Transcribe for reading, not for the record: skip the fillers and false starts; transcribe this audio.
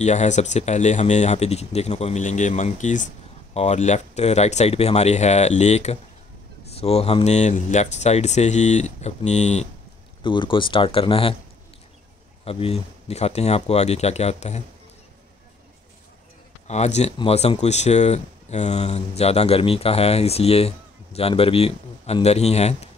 किया है। सबसे पहले हमें यहाँ पे देखने को मिलेंगे मंकीज़ और left right side पे हमारे है लेक। सो हमने लेफ़्ट साइड से ही अपनी टूर को स्टार्ट करना है। अभी दिखाते हैं आपको आगे क्या क्या आता है। आज मौसम कुछ ज़्यादा गर्मी का है, इसलिए जानवर भी अंदर ही हैं।